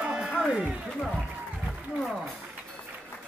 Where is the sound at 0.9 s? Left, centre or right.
Centre.